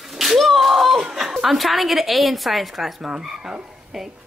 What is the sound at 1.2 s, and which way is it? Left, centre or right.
Speech, centre.